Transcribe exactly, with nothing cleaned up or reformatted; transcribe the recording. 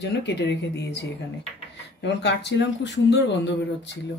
জন্য কেটে রেখে দিয়েছি এখানে। যখন কাটছিলাম খুব সুন্দর গন্ধ বেরোচ্ছিল।